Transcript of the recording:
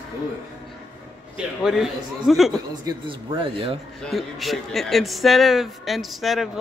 Do it. What do you? Let's get this bread, yo. Instead of.